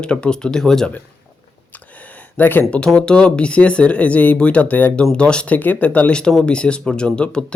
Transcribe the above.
একটা প্রস্তুতি হয়ে যাবে। দেখেন, প্রথমত বিসিএস এর এই যে এই বইটাতে একদম 10 থেকে 43তম বিসিএস পর্যন্ত প্রত্যেক।